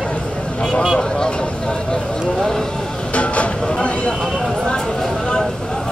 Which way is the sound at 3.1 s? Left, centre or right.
Left.